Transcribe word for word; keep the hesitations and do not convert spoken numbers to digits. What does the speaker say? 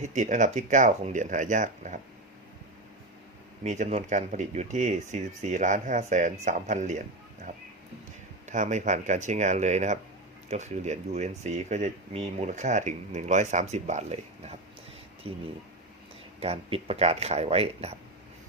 ที่ติดอันดับที่ เก้า ของเหรียญหายากนะครับ มีจำนวนการผลิตอยู่ที่ สี่สิบสี่ล้านห้าแสนสามพัน เหรียญนะครับ ถ้าไม่ผ่านการใช้งานเลยนะครับ ก็คือเหรียญ ยู เอ็น ซี ก็จะมีมูลค่าถึง หนึ่งร้อยสามสิบ บาทเลยนะครับ ที่มีการปิดประกาศขายไว้นะครับ